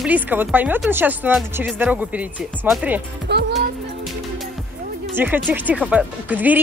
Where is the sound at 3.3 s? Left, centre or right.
Right.